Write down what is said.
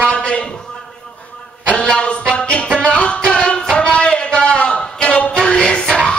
अल्लाह उस पर इतना करम फरमाएगा कि वो पुलिस।